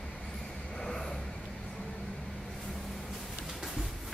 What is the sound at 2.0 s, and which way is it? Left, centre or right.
Vehicle, centre.